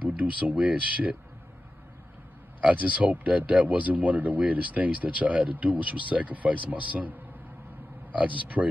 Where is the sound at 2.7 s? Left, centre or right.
Right.